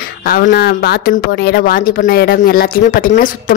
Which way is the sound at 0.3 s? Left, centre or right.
Left.